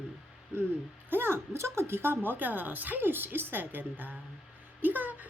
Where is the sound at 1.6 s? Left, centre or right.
Right.